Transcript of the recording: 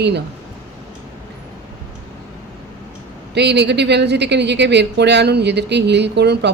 না। তো এই নেগেটিভ এনার্জি থেকে নিজেকে বের করে আনুন, নিজেদেরকে হিল করুন।